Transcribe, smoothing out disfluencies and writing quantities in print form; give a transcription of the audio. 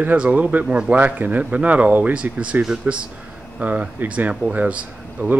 It has a little bit more black in it, but not always. You can see that this example has a little